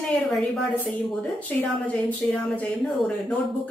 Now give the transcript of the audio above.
வழிபாடு செய்யும் போது ஸ்ரீராம ஜெயம் ஸ்ரீராம ஜெயம்னு ஒரு நோட் புக்.